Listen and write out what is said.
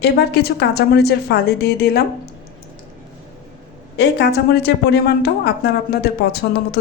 এবার কিছু কাঁচামরিচের ফালি দিয়ে দিলাম। এই কাঁচামরিচের পরিমাণটাও আপনারা আপনাদের পছন্দ মতো।